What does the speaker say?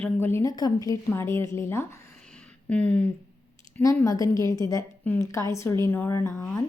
ರಂಗೋಲಿನ complete ಮಾಡಿರಲಿಲ್ಲ. ನನ್ನ ಮಗನಿಗೆ ಹೇಳ್ತಿದ್ದೆ, ಕಾಯಿ ಸುಳಿ ನೋಡೋಣ.